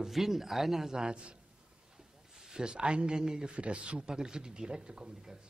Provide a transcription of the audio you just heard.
Gewinn einerseits fürs Eingängige, für das Zupacken, für die direkte Kommunikation.